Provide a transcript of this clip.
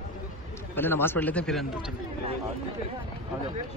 पहले नमाज़ पढ़ लेते हैं फिर अंदर चलते हैं।